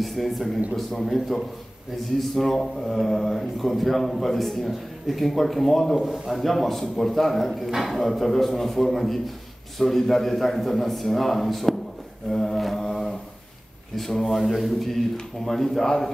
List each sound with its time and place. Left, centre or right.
0.0 s speech: centre
12.3 s a sound: centre
13.9 s speech: centre